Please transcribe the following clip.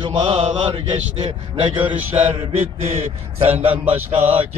Cumalar geçti, ne görüşler bitti. Senden başka.